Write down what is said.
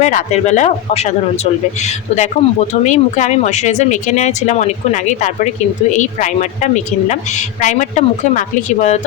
রাতের বেলা অসাধারণ চলবে। তো দেখো, প্রথমেই মুখে আমি ময়শ্চারাইজার মেখে নিয়েছিলাম অনেকক্ষণ আগেই, তারপরে কিন্তু এই প্রাইমারটা মেখে নিলাম। প্রাইমারটা মুখে মাখলে কী বলতো,